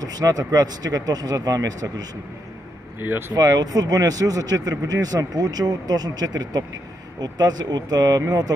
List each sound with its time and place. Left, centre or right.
0.0 s speech: right
3.0 s speech: right
3.3 s speech: right